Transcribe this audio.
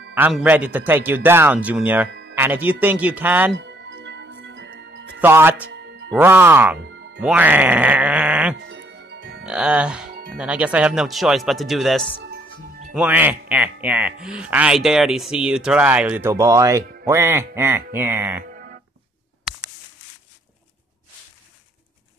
I'm ready to take you down, Junior. And if you think you can, thought wrong. And then I guess I have no choice but to do this. I dare to see you try, little boy.